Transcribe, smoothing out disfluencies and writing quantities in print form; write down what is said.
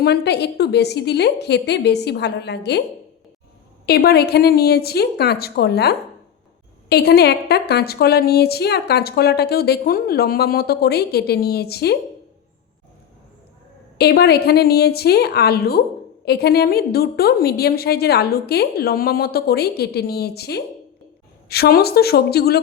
পরিমাণটা একটু বেশি দিলে খেতে বেশি ভালো লাগে। এবার এখানে নিয়েছি কাঁচকলা। এখানে একটা কাঁচকলা নিয়েছি, আর কাঁচকলাটাকেও দেখুন লম্বা মতো করেই কেটে নিয়েছি। এবার এখানে নিয়েছি আলু। এখানে আমি দুটো মিডিয়াম সাইজের আলুকে লম্বা মতো করেই কেটে নিয়েছি। সমস্ত সবজিগুলো।